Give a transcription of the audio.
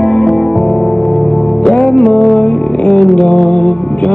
Grab my hand, I'm.